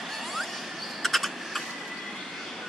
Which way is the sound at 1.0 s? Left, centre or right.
Centre.